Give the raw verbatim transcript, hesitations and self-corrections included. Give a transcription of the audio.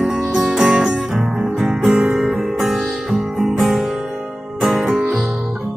(no speech)